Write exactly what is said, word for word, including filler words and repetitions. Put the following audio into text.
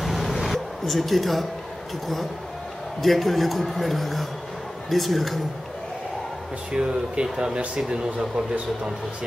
Monsieur Keita Kikwa, directeur de l'école primaire de la gare, D C de Kaloum. Monsieur Keita, merci de nous accorder cet entretien.